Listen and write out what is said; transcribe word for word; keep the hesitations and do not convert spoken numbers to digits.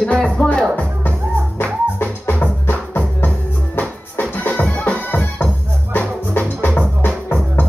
Начинает Смайл.